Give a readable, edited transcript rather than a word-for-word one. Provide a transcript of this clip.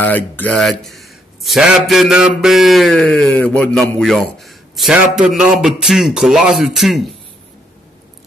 God. Chapter number, what number we on? Chapter number 2, Colossians 2.